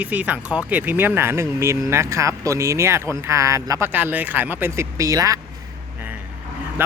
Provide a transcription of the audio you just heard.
สังเคราะห์เกรดพรีเมียมหนา 1 มิลนะครับ ตัวนี้เนี่ยทนทานรับประกันเลยขายมาเป็น 10 ปีละ รับ